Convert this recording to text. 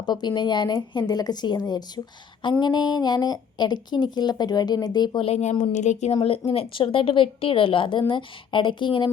അപ്പോൾ പിന്നെ ഞാൻ എന്തെങ്കിലുമൊക്കെ ചെയ്യാമെന്ന് വിചാരിച്ചു. അങ്ങനെ ഞാൻ ഇടയ്ക്ക് എനിക്കുള്ള പരിപാടിയാണ് ഇതേപോലെ ഞാൻ മുന്നിലേക്ക് നമ്മൾ ഇങ്ങനെ ചെറുതായിട്ട് വെട്ടിയിടുമല്ലോ, അതൊന്ന് ഇടയ്ക്ക് ഇങ്ങനെ.